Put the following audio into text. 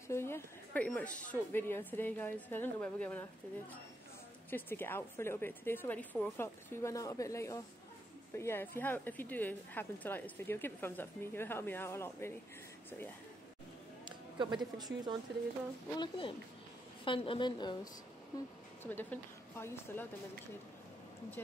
So yeah, pretty much short video today, guys. I don't know where we're going after this. Just to get out for a little bit today. It's already 4 o'clock, so we went out a bit later. But yeah, if you do happen to like this video, give it a thumbs up for me. It'll help me out a lot, really. So yeah. Got my different shoes on today as well. Oh, look at them. Fundamentos. Something different. Oh, I used to love them as a kid.